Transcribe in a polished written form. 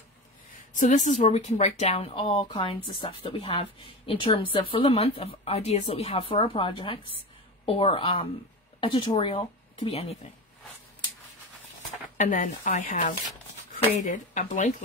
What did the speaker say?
So this is where we can write down all kinds of stuff that we have in terms of for the month of ideas that we have for our projects, or a tutorial. It could be anything. And then I have created a blank